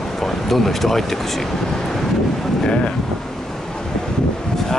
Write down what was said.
どんどん人入ってくしね。さ